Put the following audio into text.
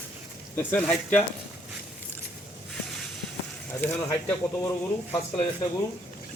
দেখছেন হাইটটা, আর দেখেন হাইটটা কত বড় গরু, ফার্স্ট ক্লাস একটা গরু।